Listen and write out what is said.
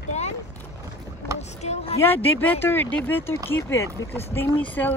Then we'll still have Yeah, they better keep it because they may sell.